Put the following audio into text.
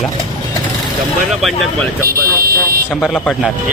100ला पडणार तुम्हाला, 100. 100ला पडणार.